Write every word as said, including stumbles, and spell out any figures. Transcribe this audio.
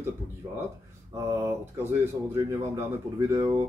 Podívat. A odkazy samozřejmě vám dáme pod video.